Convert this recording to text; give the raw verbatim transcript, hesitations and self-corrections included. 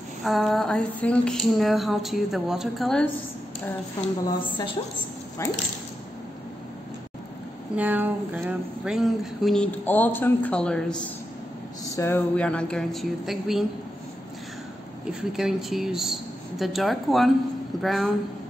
Uh, I think you know how to use the watercolors uh, from the last sessions, right? Now we're gonna bring, we need autumn colors, so we are not going to use the green. If we're going to use the dark one, brown.